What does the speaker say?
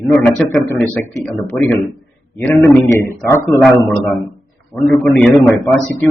இன்னொரு நட்சத்திரத்தினுடைய சக்தி, அந்த பொறிகள் இரண்டும் இங்கே தாக்குதலாகும் பொழுதுதான் ஒன்றுக்கொன்று எதிர்மறை பாசிட்டிவ்.